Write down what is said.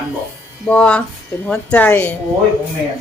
บอก บ่เป็นหัวใจ โอ้ยของแม่